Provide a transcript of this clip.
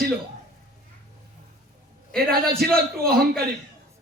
ছিল। এই রাজা ছিল একটু অহংকারী।